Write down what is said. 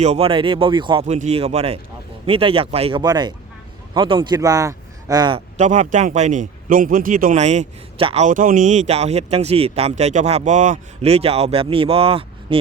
ยวบ่ได้เด้บ่วิเคราะห์พื้นที่ก็บ่ได้ ครับผม มีแต่อยากไปก็บ่ได้ เฮาต้องคิดว่าเจ้าภาพจ้างไปนี่ ลงพื้นที่ตรงไหน จะเอาเท่านี้จะเอาเฮ็ดจังซี่ ตามใจเจ้าภาพบ่หรือจะเอาแบบนี้บ่นี่